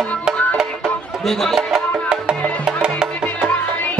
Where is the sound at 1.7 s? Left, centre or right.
Right.